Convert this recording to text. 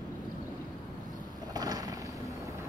(no speech)